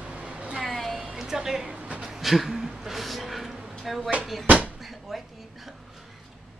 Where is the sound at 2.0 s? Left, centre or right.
Centre.